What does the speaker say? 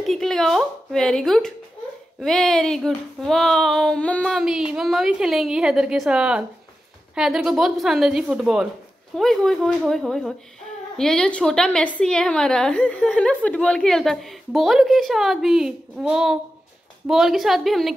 Kick लगाओ। Very good, very good. वाह, मम्मा भी खेलेंगी हैदर के साथ। हैदर को बहुत पसंद है जी फुटबॉल। होए होए होए होए होए होए, ये जो छोटा मेसी है हमारा, है ना, फुटबॉल खेलता है। बॉल के साथ भी, वो बॉल के साथ भी हमने।